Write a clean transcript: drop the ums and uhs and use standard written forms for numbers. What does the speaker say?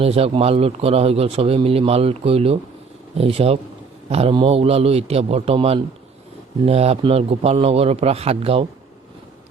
এই চাওক, মাল লোড কৰা হৈ গ'ল, চবেই মিলি মাল লোড কৰিলোঁ। এই চাওক, আৰু মই ওলালোঁ এতিয়া বৰ্তমান আপোনাৰ গোপাল নগৰৰ পৰা সাতগাঁও।